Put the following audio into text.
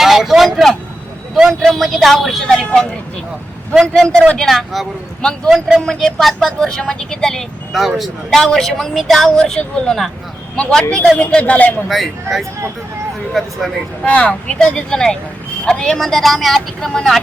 नाही, दोन ट्रम म्हणजे 10 वर्ष झाले काँग्रेसचे. दोन ट्रम तर होते ना? हा, बरोबर. मग दोन ट्रम म्हणजे 5-5 वर्ष म्हणजे किती झाले? 10 वर्ष झाले. 10 वर्ष. मग मी 10 वर्षच बोललो ना, मग वाटतंय का विकास झालाय म्हणून? नाही, काहीच कोणत्याच पद्धतीचा विकास दिसला नाही. हा, विकास दिसला नाही. आता हे म्हणतात आम्ही अतिक्रमण.